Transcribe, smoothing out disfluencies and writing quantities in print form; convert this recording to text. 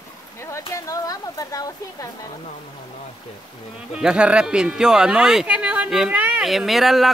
Mejor ya no vamos, ¿verdad? ¿O sí, Carmelo? No, mejor no, es que... Ya se arrepintió, ¿no? Y mira la